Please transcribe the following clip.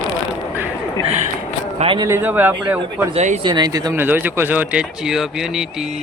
Finally જો ભાઈ, આપણે ઉપર જઈએ છીએ ને અહીંથી તમને જોઈ શકો છો statue of unity.